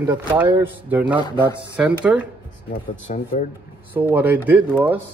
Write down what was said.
The tires, they're not that centered. It's not that centered. So what I did was,